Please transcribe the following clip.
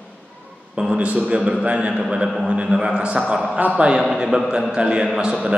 Penghuni surga bertanya kepada penghuni neraka Saqar, apa yang menyebabkan kalian masuk ke